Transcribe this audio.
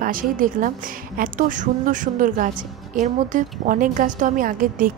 পাশেই দেখলাম এত সুন্দর সুন্দর গাছ, এর মধ্যে অনেক গাছ তো আমি আগে।